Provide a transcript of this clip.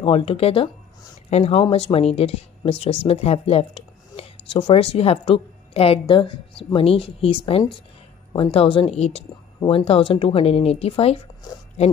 Altogether, and how much money did Mr. Smith have left? So first you have to add the money he spends, 1285, and